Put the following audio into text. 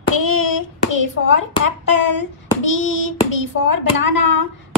A, A for apple, B, B for banana.